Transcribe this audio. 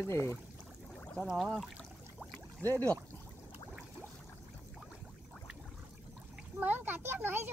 Để cho nó dễ được. Mấy con cá tiếp nó hay.